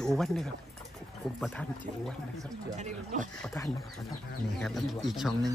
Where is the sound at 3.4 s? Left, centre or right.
Centre.